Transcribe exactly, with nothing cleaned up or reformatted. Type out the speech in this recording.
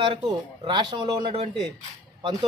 మేరకు రాష్ట్రంలో ఉన్నటువంటి పంతొమ్మిది.